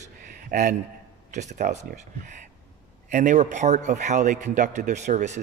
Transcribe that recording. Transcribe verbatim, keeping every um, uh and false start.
And just a thousand years. And they were part of how they conducted their services.